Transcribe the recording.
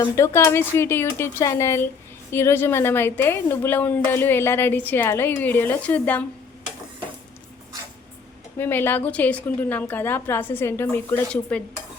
Welcome to Kavya sweet YouTube channel. ఈరోజు మనమైతే నువ్వుల ఉండలు ఎలా రెడీ చేయాలో ఈ వీడియోలో చూద్దాం. మేము ఎలాగో చేసుకుంటున్నాం కదా, ఆ ప్రాసెస్ ఏంటో మీకు కూడా.